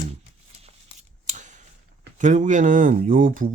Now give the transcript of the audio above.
결국에는 요 부분.